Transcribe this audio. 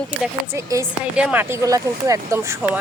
কি দেখেন যে এই সাইডের মাটিগুলা কিন্তু একদম সমান।